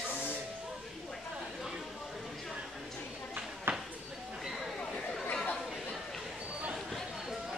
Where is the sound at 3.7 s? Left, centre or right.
Right.